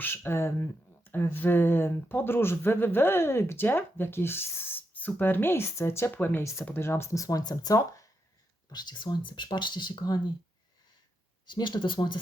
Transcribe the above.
W podróż gdzie? W jakieś super miejsce, ciepłe miejsce, podejrzewam, z tym słońcem, co? Patrzcie, słońce, przypatrzcie się, kochani. Śmieszne to słońce.